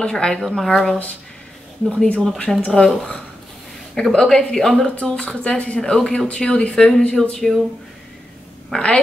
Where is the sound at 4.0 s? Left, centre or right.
Centre.